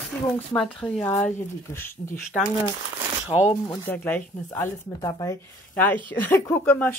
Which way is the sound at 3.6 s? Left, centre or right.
Centre.